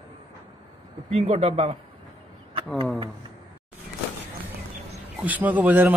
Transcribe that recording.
पिङको डब्बामा। कुस्माको बजारमा।